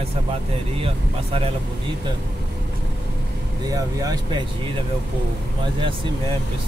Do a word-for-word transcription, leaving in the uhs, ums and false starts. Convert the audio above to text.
Essa bateria, passarela bonita. Dei a viagem perdida, meu povo. Mas é assim mesmo, pessoal.